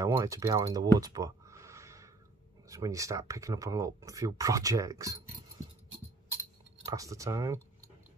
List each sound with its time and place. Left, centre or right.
0.0 s speech: centre
6.9 s speech: centre